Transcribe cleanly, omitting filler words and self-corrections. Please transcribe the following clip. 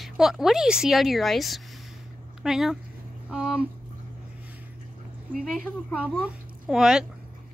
What do you see out of your eyes right now? We may have a problem. What?